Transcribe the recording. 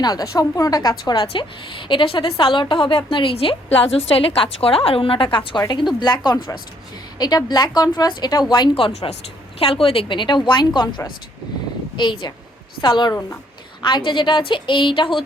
অরিজিনালটা সম্পূর্ণটা কাজ করা আছে। এটার সাথে সালোয়ারটা হবে আপনার এই যে প্লাজো স্টাইলে কাজ করা, আর ওড়নাটা কাজ করা। এটা কিন্তু ব্ল্যাক কন্ট্রাস্ট, এটা ব্ল্যাক কন্ট্রাস্ট, এটা ওয়াইন কন্ট্রাস্ট। খেয়াল করে দেখবেন এটা ওয়াইন কন্ট্রাস্ট। এই যে সালোয়ার ওড়না। আরেকটা যেটা আছে এইটা।